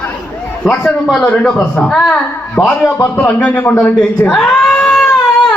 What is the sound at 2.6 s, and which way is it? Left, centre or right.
A man's voice, left.